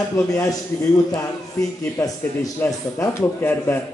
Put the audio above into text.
Templomi esküvő után fényképezkedés lesz a templomkertben.